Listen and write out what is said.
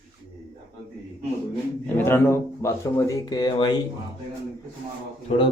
मित्रांनो, बाथरूममध्ये केव्हाही थोडं.